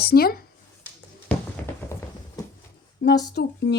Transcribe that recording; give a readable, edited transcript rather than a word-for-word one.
Наступні.